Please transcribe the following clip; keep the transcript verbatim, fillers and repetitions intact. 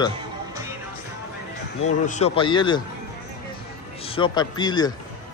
Мы уже все поели, все попили.